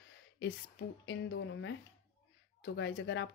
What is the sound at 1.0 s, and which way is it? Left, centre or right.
Speech, left.